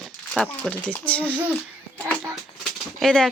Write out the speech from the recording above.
পাপ করে দিচ্ছে। এই দেখ।